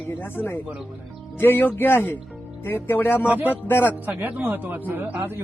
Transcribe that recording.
गेले असं नाही. बरोबर आहे. जे योग्य आहे ते तेवढ्या माफक दरात. सगळ्यात महत्वाचं आज.